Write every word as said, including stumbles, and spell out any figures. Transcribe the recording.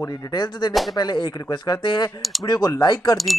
पूरी डिटेल्स देने से पहले एक रिक्वेस्ट करते हैं, वीडियो को लाइक कर दीजिए।